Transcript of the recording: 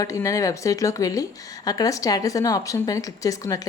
.in అనే వెబ్సైట్లోకి వెళ్ళి అక్కడ స్టేటస్ అనే ఆప్షన్ పైన క్లిక్ చేసుకున్నట్లయితే.